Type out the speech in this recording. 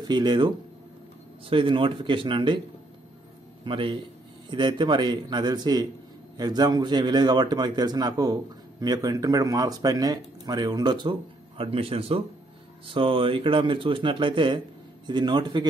Fee లేదు. So ఇది notification అండి. మరి ఇదైతే మరి నాకు తెలిసి ఎగ్జామ్ గురించి ఏమీ లేదు కాబట్టి మనకి తెలిసి నాకు మీ యొక్క ఇంటర్మీడియట్ మార్క్స్ పైనే మరి ఉండొచ్చు అడ్మిషన్స్. సో ఇక్కడ మీరు చూసినట్లయితే ఇది నోటిఫికేషన్.